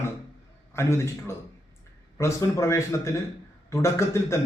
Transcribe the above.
അനുവദിച്ചിട്ടുള്ളത്. +1 പ്രവേശനത്തിന് തുടക്കത്തിൽ തന്നെ.